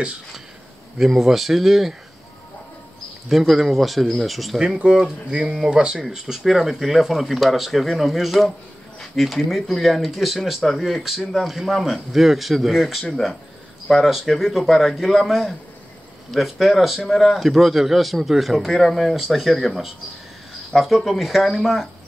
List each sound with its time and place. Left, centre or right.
0.9 s speech: centre
3.3 s speech: centre
4.7 s speech: centre